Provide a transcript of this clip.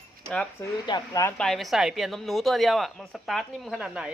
นะครับซื้อจากร้านไปไปใส่เปลี่ยนนมหนูตัวเดียวอ่ะมันสตาร์ทนิ่มขนาดไหน